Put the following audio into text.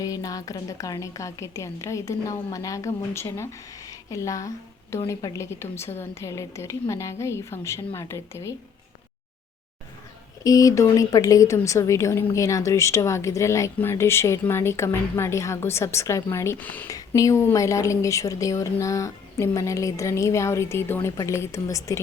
4ರಂದು ಕಾರ್ಣಿಕ ಆಕೈತಿ ಅಂದ್ರೆ ಇದನ್ನು ನಾವು ಮನ್ಯಾಗ ಮುಂಚೆನ ಎಲ್ಲ ದೋಣಿ ಪಡ್ಲಿಗೆ ತುಂಬಿಸೋದು ಅಂತ ಹೇಳಿರ್ತೀವಿ ರೀ. ಮನ್ಯಾಗ ಈ ಫಂಕ್ಷನ್ ಮಾಡಿರ್ತೀವಿ. ಈ ದೋಣಿ ಪಡ್ಲಿಗೆ ತುಂಬಿಸೋ ವಿಡಿಯೋ ನಿಮ್ಗೆ ಏನಾದರೂ ಇಷ್ಟವಾಗಿದ್ದರೆ ಲೈಕ್ ಮಾಡಿರಿ, ಶೇರ್ ಮಾಡಿ, ಕಮೆಂಟ್ ಮಾಡಿ ಹಾಗೂ ಸಬ್ಸ್ಕ್ರೈಬ್ ಮಾಡಿ. ನೀವು ಮೈಲಾರಲಿಂಗೇಶ್ವರ ದೇವ್ರನ್ನ ನಿಮ್ಮ ಮನೇಲಿ ಇದ್ದರೆ ನೀವು ಯಾವ ರೀತಿ ದೋಣಿ ಪಡ್ಲಿಗೆ ತುಂಬಿಸ್ತೀರಿ?